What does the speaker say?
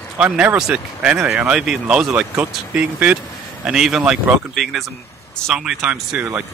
I'm never sick anyway, and I've eaten loads of like cooked vegan food and even like broken veganism so many times too. Like